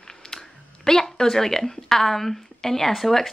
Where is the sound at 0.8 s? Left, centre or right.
Centre.